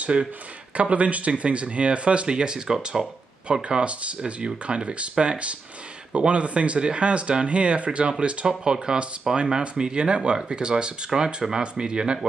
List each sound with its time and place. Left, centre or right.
0.7 s speech: right
2.2 s speech: right
3.8 s speech: right